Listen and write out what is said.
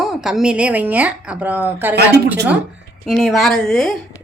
கம்மியிலே வைங்க, அப்புறம் கருக ஆரம்பிச்சிடும். இனி வாரது.